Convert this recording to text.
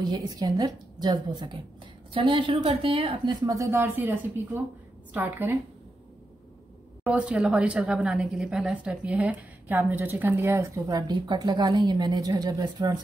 ये इसके अंदर जज्ब हो सके। चलिए शुरू करते हैं अपने इस मज़ेदार सी रेसिपी को स्टार्ट करें। रोस्ट या लाहौरी चरगा बनाने के लिए पहला स्टेप ये है कि आपने जो चिकन लिया है उसके ऊपर आप डीप कट लगा लें। ये मैंने जो है जब रेस्टोरेंट से